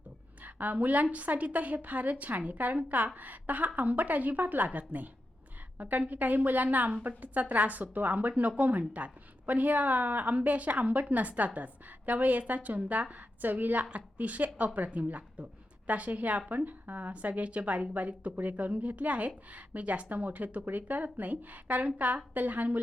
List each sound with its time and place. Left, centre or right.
0.4 s a woman's voice: right